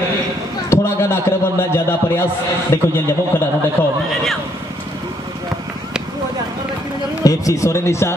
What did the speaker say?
थोड़ा गान आक्रमण ना ज्यादा प्रयास देखो ñel nyamok kana nonde khon FC Soren.